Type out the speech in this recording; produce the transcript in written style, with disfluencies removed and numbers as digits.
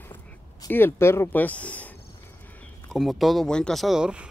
Y el perro, pues, como todo buen cazador,